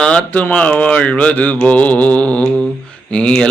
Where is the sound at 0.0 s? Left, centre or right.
Centre.